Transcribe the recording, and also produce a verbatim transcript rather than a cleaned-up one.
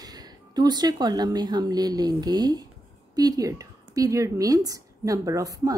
दूसरे कॉलम में हम ले लेंगे period. Period means number of month.